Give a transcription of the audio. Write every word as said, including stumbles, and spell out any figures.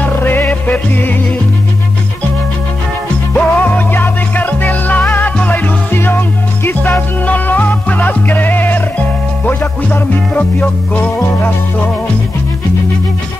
Repetir. Voy a dejar de lado la ilusión, quizás no lo puedas creer. Voy a cuidar mi propio corazón.